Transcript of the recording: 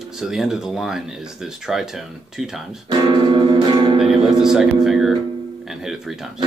So the end of the line is this tritone 2 times, then you lift the second finger and hit it 3 times.